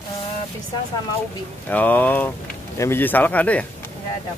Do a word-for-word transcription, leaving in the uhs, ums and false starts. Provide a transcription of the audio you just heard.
Uh, pisang sama ubi. Oh, yang biji salak ada ya? Nggak ada.